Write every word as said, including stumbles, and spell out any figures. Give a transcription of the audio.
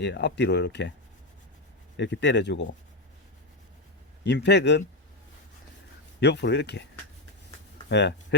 예, 앞뒤로 이렇게 이렇게 때려주고, 임팩은 옆으로 이렇게. 예.